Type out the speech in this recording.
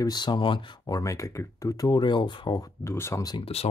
With someone or make a quick tutorial of how to do something to